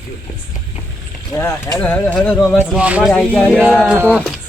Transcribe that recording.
હેડો હેડો હેડો રોમાજી, આઈ ગયા.